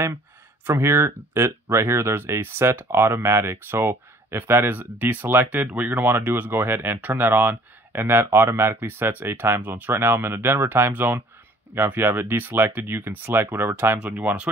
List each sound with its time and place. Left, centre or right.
0.7 s speech: right